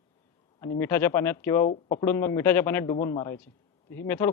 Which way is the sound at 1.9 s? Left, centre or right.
Centre.